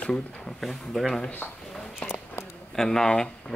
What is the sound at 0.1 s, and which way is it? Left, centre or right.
Speech, centre.